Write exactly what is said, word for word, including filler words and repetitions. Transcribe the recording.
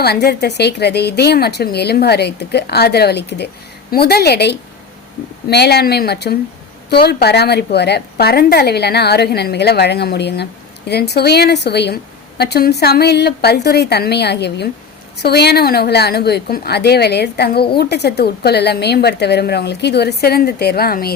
வஞ்சரத்தை சேர்க்கிறது இதயம் மற்றும் எலும்பு ஆரோக்கியத்துக்கு ஆதரவளிக்குது. முதல் எடை மேலாண்மை மற்றும் தோல் பராமரிப்பு வர பரந்த அளவிலான ஆரோக்கிய நன்மைகளை வழங்க முடியுங்க. இதன் சுவையான சுவையும் மற்றும் சமையலில் பல்துறை தன்மை ஆகியவையும் சுவையான உணவுகளை அனுபவிக்கும் அதே வேளையில் தங்க ஊட்டச்சத்து உட்கொள்ளலை மேம்படுத்த விரும்புறவங்களுக்கு இது ஒரு சிறந்த தேர்வாக அமையுது.